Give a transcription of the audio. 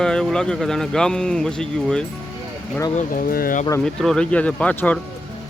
એવું લાગે કે જાણે ગામ વસી ગયું હોય, બરાબર. તો હવે આપણા મિત્રો રહી ગયા છે પાછળ.